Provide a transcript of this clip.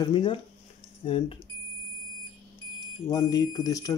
Terminal and one lead to this terminal.